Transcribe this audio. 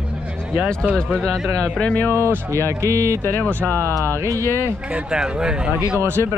Ya esto después de la entrega de premios. Y aquí tenemos a Guille. ¿Qué tal? Bueno. Aquí como siempre.